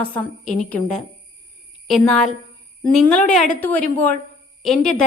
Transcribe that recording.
എനിക്കുണ്ട്. എന്നാൽ നിങ്ങളുടെ അടുത്തു വരുമ്പോൾ എന്റെ